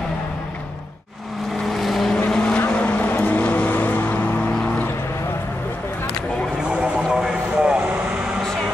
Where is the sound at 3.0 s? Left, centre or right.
Left.